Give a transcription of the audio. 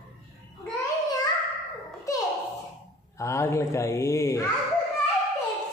ಹಾಗಲಕಾಯಿ.